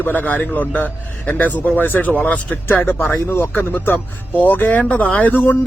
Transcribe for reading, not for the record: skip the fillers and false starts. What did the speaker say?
പല കാര്യങ്ങളുണ്ട്, എന്റെ സൂപ്പർവൈസേഴ്സ് വളരെ സ്ട്രിക്റ്റ് ആയിട്ട് പറയുന്നതൊക്കെ നിമിത്തം പോകേണ്ടതായതുകൊണ്ട്.